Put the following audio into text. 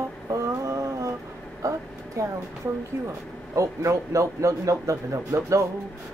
Uptown funk you up. Oh, no, no, no, no, no, no, no, no.